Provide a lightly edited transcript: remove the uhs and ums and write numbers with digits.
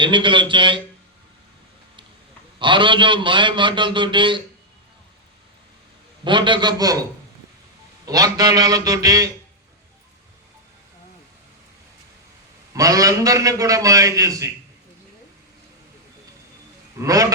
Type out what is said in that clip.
ఎన్నికలు వచ్చాయి. ఆ రోజు మాయ మాటలతోటి, బూటకపు వాగ్దానాలతోటి మనలందరినీ కూడా మాయ చేసి 100.